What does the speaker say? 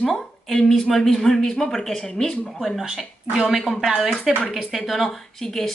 El mismo, el mismo, el mismo, porque es el mismo. Pues no sé, yo me he comprado este porque este tono sí que es